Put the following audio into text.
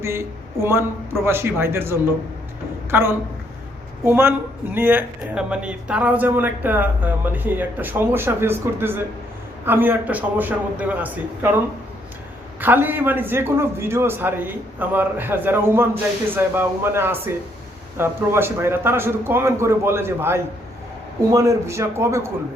Oman প্রবাসী ভাইদের জন্য, কারণ ওমান নিয়ে মানে তারাও যেমন একটা মানে একটা সমস্যা ফেস করতেছে, আমিও একটা সমস্যার মধ্যে আছি। কারণ খালি মানে যে কোনো ভিডিও ছাড়ি আমার যারা ওমান যাইতে চায় বা ওমানে আছে প্রবাসী ভাইরা, তারা শুধু কমেন্ট করে বলে যে ভাই ওমানের ভিসা কবে খুলবে।